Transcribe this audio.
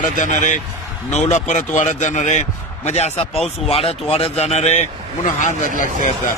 जाणार आहे, 9ला परत वाढत जाणार आहे. म्हणजे असा पाऊस वाढत वाढत जाणार आहे, म्हणून हा अंदाज लक्षात घ्यायचा.